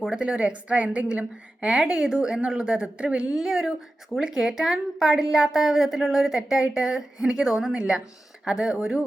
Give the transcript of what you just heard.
കൂട്ടത്തിലൊരു extra എന്തെങ്കിലും add ചെയ്തു എന്നുള്ളത് അത് അത്ര വലിയൊരു സ്കൂളിൽ കയറ്റാൻ പാടില്ലാത്ത വിധത്തിലുള്ളൊരു തെറ്റായിട്ട് എനിക്ക് തോന്നുന്നില്ല. അത് ഒരു.